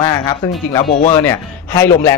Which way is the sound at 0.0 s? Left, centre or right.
Centre.